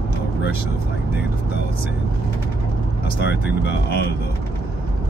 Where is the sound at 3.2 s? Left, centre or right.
Left.